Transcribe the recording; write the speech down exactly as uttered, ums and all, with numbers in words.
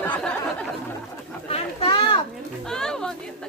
Mantap. Ah, mau kita.